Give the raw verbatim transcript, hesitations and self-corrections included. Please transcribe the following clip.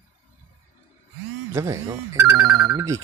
Davvero? Eh, ma mi dica.